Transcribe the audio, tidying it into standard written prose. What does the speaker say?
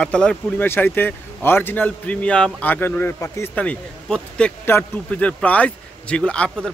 চারতলার পূর্ণিমার শাড়িতে original premium আগানুরের Pakistani প্রত্যেকটা টু পিসের প্রাইস যেগুলো আপনাদের।